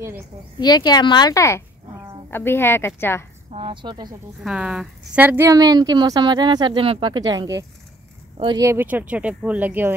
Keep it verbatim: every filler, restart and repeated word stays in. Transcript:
ये देखो। ये क्या है, माल्टा है? हाँ। अभी है कच्चा। हाँ, छोटे छोटे। हाँ, सर्दियों में इनकी मौसम होता है ना, सर्दियों में पक जाएंगे। और ये भी छोटे छोटे फूल लगे हुए।